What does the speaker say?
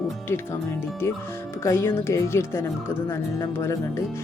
ഉരുട്ടിയെടുക്കാൻ വേണ്ടിയിട്ട്. അപ്പോൾ കൈയൊന്ന് കഴുകിയെടുത്താൽ നമുക്കത് നല്ല പോലെ കണ്ട്.